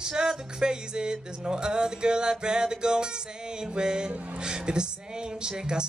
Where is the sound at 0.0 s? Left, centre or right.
Right.